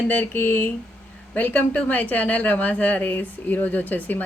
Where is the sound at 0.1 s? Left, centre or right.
Left.